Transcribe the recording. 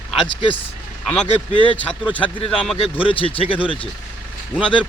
আজকে আমাকে পেয়ে ছাত্রছাত্রীরা আমাকে ধরেছে, ছেঁকে ধরেছে। ওনাদের।